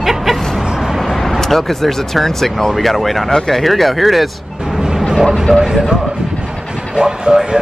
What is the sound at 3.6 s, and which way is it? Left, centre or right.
Speech, centre.